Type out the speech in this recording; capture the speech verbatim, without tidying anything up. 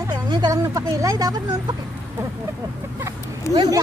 Ngayon ka lang nagpakilay. Dapat noon pa.